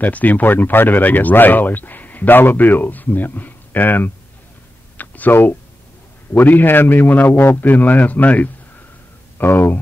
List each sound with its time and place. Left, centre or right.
0.0 s speech: left
4.9 s a sound: left
5.3 s speech: left
7.3 s speech: left
7.6 s speech: left
9.4 s speech: left